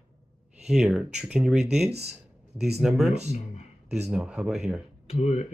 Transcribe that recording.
Here, can you read these? These numbers? No. These no. How about here? 2.